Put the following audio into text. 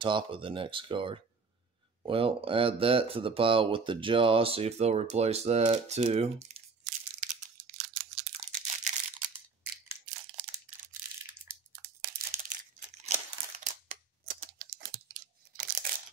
top of the next card. Well, add that to the pile with the jaw. See if they'll replace that too.